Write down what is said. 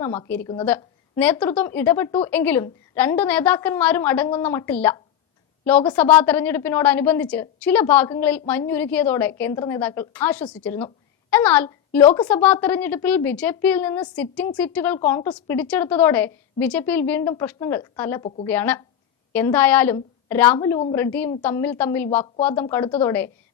പ്രശ്നമാക്കിയിരിക്കുന്നത്. നേതൃത്വം ഇടപെട്ടു എങ്കിലും രണ്ട് നേതാക്കന്മാരും അടങ്ങുന്ന മട്ടില്ല. ലോക്സഭാ തെരഞ്ഞെടുപ്പിനോടനുബന്ധിച്ച് ചില ഭാഗങ്ങളിൽ മഞ്ഞുരുകിയതോടെ കേന്ദ്ര നേതാക്കൾ ആശ്വസിച്ചിരുന്നു. എന്നാൽ ലോക്സഭാ തെരഞ്ഞെടുപ്പിൽ ബിജെപിയിൽ നിന്ന് സിറ്റിംഗ് സീറ്റുകൾ കോൺഗ്രസ് പിടിച്ചെടുത്തതോടെ ബിജെപിയിൽ വീണ്ടും പ്രശ്നങ്ങൾ തലപൊക്കുകയാണ്. എന്തായാലും രാമുലുവും റെഡ്ഡിയും തമ്മിൽ തമ്മിൽ വാഗ്വാദം കടുത്തതോടെ.